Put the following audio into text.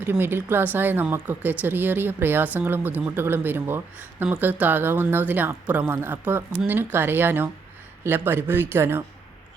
ഒരു മിഡിൽ ക്ലാസ്സായ നമുക്കൊക്കെ ചെറിയ ചെറിയ പ്രയാസങ്ങളും ബുദ്ധിമുട്ടുകളും വരുമ്പോൾ നമുക്കത് താങ്ങാവുന്നതിലപ്പുറമാണ്. അപ്പോൾ ഒന്നിനും കരയാനോ അല്ല പരിഭവിക്കാനോ.